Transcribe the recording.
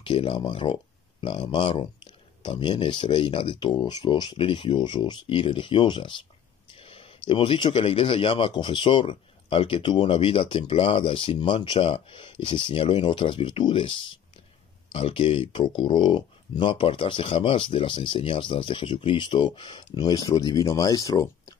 Que la amaron. También es reina de todos los religiosos y religiosas. Hemos dicho que la Iglesia llama confesor al que tuvo una vida templada, sin mancha, y se señaló en otras virtudes, al que procuró no apartarse jamás de las enseñanzas de Jesucristo, nuestro Divino Maestro.